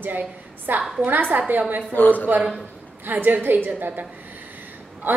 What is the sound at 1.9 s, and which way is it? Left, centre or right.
Speech, left.